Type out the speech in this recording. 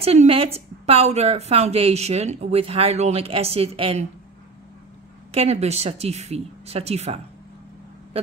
Matte Powder Foundation with Hyaluronic Acid en Cannabis Sativa.